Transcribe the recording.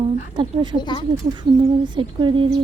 তারপরে সব কিছুকে খুব সুন্দরভাবে সেট করে দিয়ে।